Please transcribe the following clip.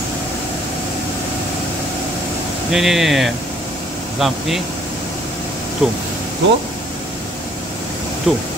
Nie, nie, nie, nie. Zamknij. Tu. Tu? Tu.